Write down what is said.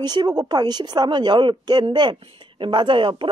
15 곱하기 13은 10개인데 맞아요.